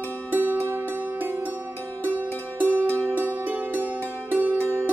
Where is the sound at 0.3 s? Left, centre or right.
Right.